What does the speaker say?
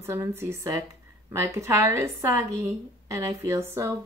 And seasick. My guitar is soggy, and I feel so